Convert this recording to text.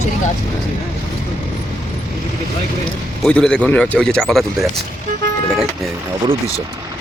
ওই দূরে দেখুন, ওই যে চা পাতা তুলতে যাচ্ছে, এটা দেখাই, অপরূপ দৃশ্য।